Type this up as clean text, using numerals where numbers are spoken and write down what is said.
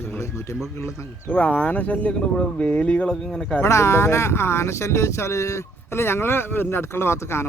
150 ഉള്ള ഇവിടെ ആന ശല്യമൊക്കെ ഉണ്ട്. ഇവിടെ വേലികളൊക്കെ ഇങ്ങനെ ഇവിടെ ആനശല്യം വെച്ചാൽ അല്ല, ഞങ്ങള് പിന്നെ അടുക്കള ഭാഗത്തൊക്കെ ആന.